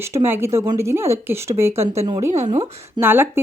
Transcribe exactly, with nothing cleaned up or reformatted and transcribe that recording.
ಎಷ್ಟು ಮ್ಯಾಗಿ ತೊಗೊಂಡಿದ್ದೀನಿ, ಅದಕ್ಕೆ ಎಷ್ಟು ಬೇಕಂತ ನೋಡಿ ನಾನು ನಾಲ್ಕು.